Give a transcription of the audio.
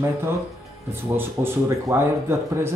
method. That was also required that present.